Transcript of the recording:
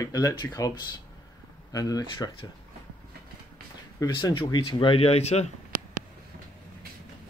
Electric hobs and an extractor. With a central heating radiator.